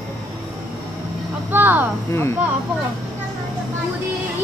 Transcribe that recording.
아빠, 아빠가. 우리.